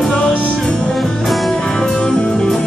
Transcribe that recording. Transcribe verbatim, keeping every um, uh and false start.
Those shoes.